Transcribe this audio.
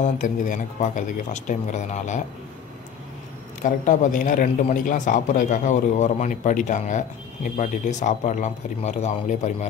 தான் தெரிஞ்சது எனக்கு பார்க்குறதுக்கு ஃபஸ்ட் டைம்ங்கிறதுனால. கரெக்டாக பார்த்தீங்கன்னா 2 மணிக்கெலாம் சாப்பிட்றதுக்காக ஒரு ஓரமாக நிப்பாட்டிட்டாங்க. நிப்பாட்டிட்டு சாப்பாடெலாம் பரிமாறுறது அவங்களே பரிமாற.